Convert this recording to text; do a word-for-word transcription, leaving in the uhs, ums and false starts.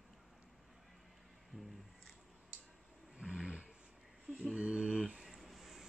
Mm.